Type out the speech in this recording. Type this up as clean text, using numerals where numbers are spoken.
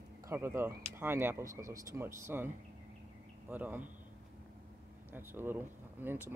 Cover the pineapples because there's too much sun. But that's a little, I'm into